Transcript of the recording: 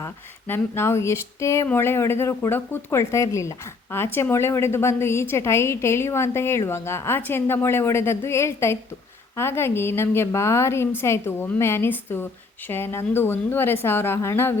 ನಾವು ಎಷ್ಟೇ ಮೊಳೆ ಹೊಡೆದರೂ ಕೂಡ ಕೂತ್ಕೊಳ್ತಾ ಇರಲಿಲ್ಲ. ಆಚೆ ಮೊಳೆ ಹೊಡೆದು ಬಂದು ಈಚೆ ಟೈಟ್ ಎಳೆಯುವ ಅಂತ ಹೇಳುವಾಗ ಆಚೆಯಿಂದ ಮೊಳೆ ಹೊಡೆದದ್ದು ಏಳ್ತಾ ಇತ್ತು. ಹಾಗಾಗಿ ನಮಗೆ ಭಾರಿ ಹಿಂಸೆ ಆಯಿತು. ಒಮ್ಮೆ ಅನಿಸ್ತು, ಶ್ಯೆ, ನಂದು 1,500 ಹಣ.